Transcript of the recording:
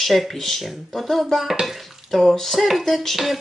Przepis się podoba, to serdecznie.